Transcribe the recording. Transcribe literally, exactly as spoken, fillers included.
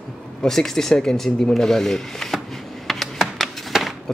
O sixty seconds, hindi mo nabalik.